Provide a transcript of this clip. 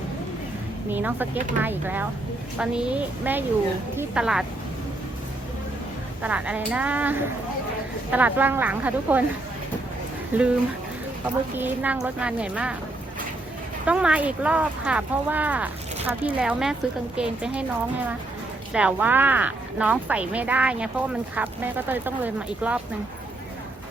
มีน้องสเก็ตมาอีกแล้ว ตอนนี้แม่อยู่ที่ตลาด ตลาดอะไรนะ ตลาดวังหลังค่ะทุกคน ลืมเพราะเมื่อกี้นั่งรถมาเหนื่อยมาก ต้องมาอีกรอบค่ะ เพราะว่าคราวที่แล้วแม่ซื้อกางเกงไปให้น้องใช่ไหมแต่ว่าน้องใส่ไม่ได้ไงเพราะว่ามันคับแม่ก็เลยต้องเลยมาอีกรอบหนึ่ง